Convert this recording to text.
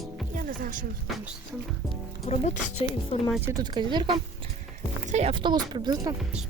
Я не знаю, що ми з цим робити з цією інформацією. Тут якась дирка. Цей автобус приблизно.